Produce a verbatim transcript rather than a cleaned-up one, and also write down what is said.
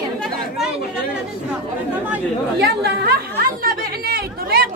يلا ها الله بعنايته.